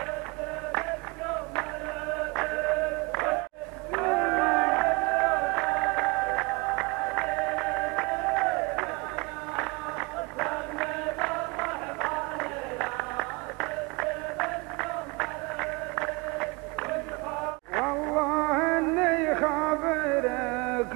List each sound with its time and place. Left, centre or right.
0.7 s music: centre
2.1 s music: centre
17.7 s music: centre